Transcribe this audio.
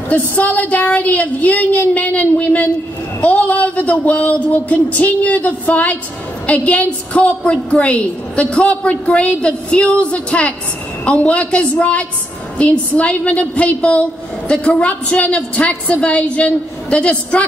The solidarity of union men and women all over the world will continue the fight against corporate greed, the corporate greed that fuels attacks on workers' rights, the enslavement of people, the corruption of tax evasion, the destruction.